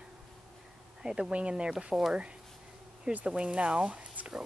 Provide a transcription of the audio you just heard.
I had the wing in there before. Here's the wing now. It's growing.